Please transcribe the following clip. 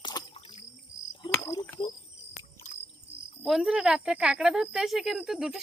বন্ধুরা, রাত্রে কাঁকড়া ধরতে এসে কিন্তু দুটো।